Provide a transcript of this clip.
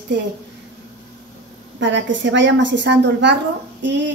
Para que se vaya macizando el barro y